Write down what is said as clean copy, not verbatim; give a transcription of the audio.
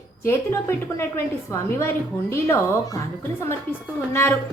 చేతిలో పెట్టుకున్నటువంటి స్వామివారి హుండీలో కానుకలు సమర్పిస్తూ ఉన్నారు.